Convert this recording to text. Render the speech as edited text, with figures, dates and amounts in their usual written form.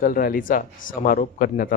रॅलीचा समारोप करण्यात आला.